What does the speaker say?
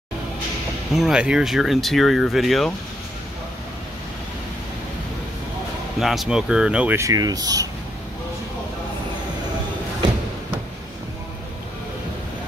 All right, here's your interior video. Non-smoker, no issues.